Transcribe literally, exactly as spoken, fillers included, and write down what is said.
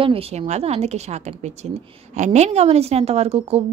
విషయం కాదు, అందుకే షాక్ అనిపించింది. అండ్ నేను గమనించినంత వరకు.